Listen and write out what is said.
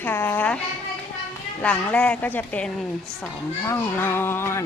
ค่ะ หลังแรกก็จะเป็นสองห้องนอน